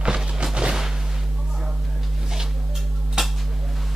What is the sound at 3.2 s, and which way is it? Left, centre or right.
Dishes, centre.